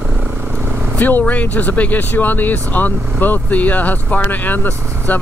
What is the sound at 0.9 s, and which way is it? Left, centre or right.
Speech, left.